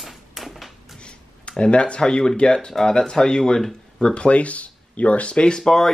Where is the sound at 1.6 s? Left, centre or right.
Left.